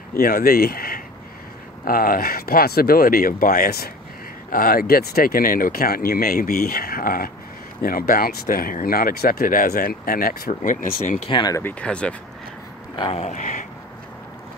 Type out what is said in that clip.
You know, the possibility of bias gets taken into account, and you may be, you know, bounced or not accepted as an expert witness in Canada because of